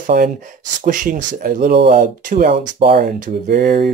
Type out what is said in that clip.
Fun squishing a little 2-ounce bar into a very